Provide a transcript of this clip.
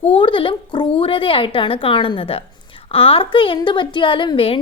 കൂടുതലും ക്രൂരതയായിട്ടാണ് കാണുന്നത്. ആർക്ക് എന്ത് പറ്റിയാലും.